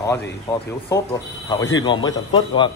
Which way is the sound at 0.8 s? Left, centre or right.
Centre.